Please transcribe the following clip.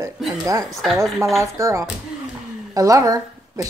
I'm done. Stella's my last girl. I love her, but